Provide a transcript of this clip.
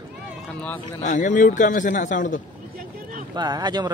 ᱵᱟᱠᱷᱟᱱ ᱱᱚᱣᱟ ᱠᱚᱜᱮ ᱵᱟᱝ ᱜᱮ, ᱢᱤᱭᱩᱴ ᱠᱟᱜ ᱢᱮᱥᱮ ᱱᱟᱦᱟᱜ ᱥᱟᱣᱩᱱᱰ ᱫᱚ᱾ ᱵᱟᱝ ᱟᱸᱡᱚᱢ᱾